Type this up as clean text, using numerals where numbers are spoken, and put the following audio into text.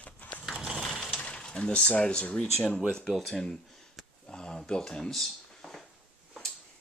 And this side is a reach-in with built-ins.